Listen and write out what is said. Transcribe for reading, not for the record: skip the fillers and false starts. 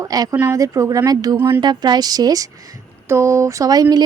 এখন আমাদের প্রোগ্রামের 2 ঘন্টা প্রায় শেষ। তো সবাই মিলে।